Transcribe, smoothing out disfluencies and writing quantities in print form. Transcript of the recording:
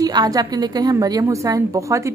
आज आपके लेकर हैं मरियम हुसैन बहुत ही।